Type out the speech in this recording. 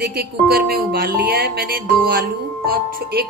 देखिए कुकर में उबाल लिया है मैंने 2 आलू और एक।